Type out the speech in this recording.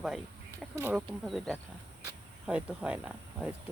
এখন ওরকমভাবে দেখা হয়তো হয় না, হয়তো।